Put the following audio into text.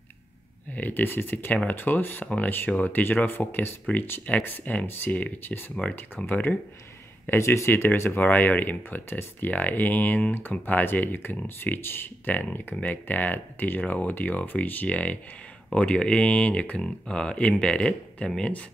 This is the camera tools. I want to show Digital Focus Bridge XMC, which is multi-converter. As you see, there is a variety input, SDI in, composite, you can switch, then you can make that digital audio, VGA, audio in, you can embed it, that means.